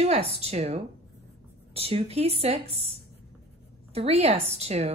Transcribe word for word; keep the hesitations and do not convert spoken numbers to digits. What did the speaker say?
S two, two P six, three S two,